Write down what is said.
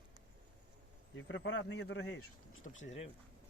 І препарат не є дорогий, що там 150 гривень.